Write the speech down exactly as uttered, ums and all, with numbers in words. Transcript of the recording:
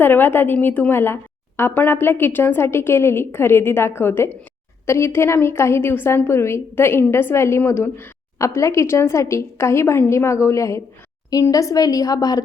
सर्वात आधी मी तुम्हाला आपण आपल्या किचनसाठी केलेली खरेदी दाखवते. तर इथे ना मी काही दिवसांपूर्वी the Indus व्हॅलीमधून आपल्या किचनसाठी काही भांडी मागवली आहेत. इंडस व्हॅली हा भारत.